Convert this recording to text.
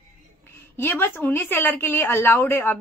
ये बस उन्हीं सेलर के लिए अलाउड है।